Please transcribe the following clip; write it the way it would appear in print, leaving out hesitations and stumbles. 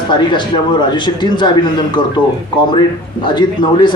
तारीख असल्यामुळे राजू शेट्टींचं अभिनंदन करतो. कॉम्रेड अजित नवले.